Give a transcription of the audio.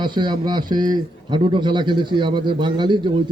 আসে আমরা সেই হাডুডু খেলা খেলেছি। আমাদের বাঙালি যে।